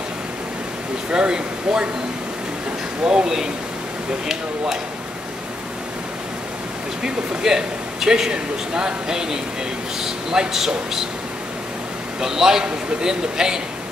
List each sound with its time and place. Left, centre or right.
1.1 s speech: centre
3.0 s speech: centre
7.0 s a man's voice: centre
12.2 s a man's voice: centre